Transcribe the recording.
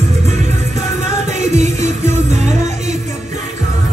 My baby, if you're mad or if you're black.